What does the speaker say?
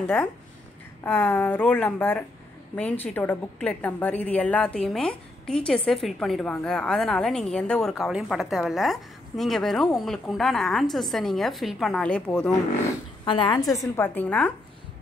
அந்த roll number, main ஷீட்டோட booklet number, இது எல்லாத்தையுமே டீச்சர்ஸே ஃபில் பண்ணிடுவாங்க. அதனால் நீங்கள் எந்த ஒரு கவலையும் பட தேவையில்ல. நீங்கள் வெறும் உங்களுக்கு உண்டான ஆன்சர்ஸை நீங்கள் ஃபில் பண்ணாலே போதும். அந்த ஆன்சர்ஸ்ன்னு பார்த்தீங்கன்னா,